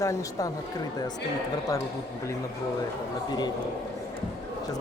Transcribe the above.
Дальняя штанга открытая стоит, вратарь вот тут, блин, на передней. Сейчас.